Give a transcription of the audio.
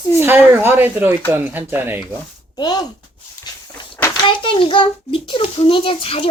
살활에 들어있던 한자네 이거. 네. 아빠 일단 이건 밑으로 보내자. 자리.